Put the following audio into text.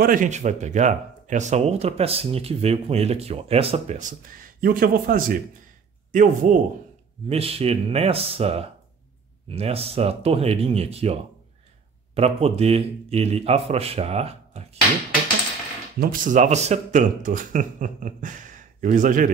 Agora a gente vai pegar essa outra pecinha que veio com ele aqui, ó, essa peça. E o que eu vou fazer? Eu vou mexer nessa torneirinha aqui, ó, para poder ele afrouxar aqui. Opa, não precisava ser tanto. Eu exagerei.